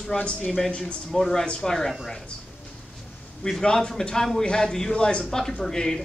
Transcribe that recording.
Run steam engines to motorized fire apparatus. We've gone from a time when we had to utilize a bucket brigade.